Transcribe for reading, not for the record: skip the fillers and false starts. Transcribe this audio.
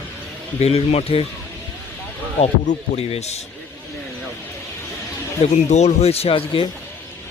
বেলুড় মঠের অপরূপ পরিবেশ। দেখুন দোল হয়েছে আজকে।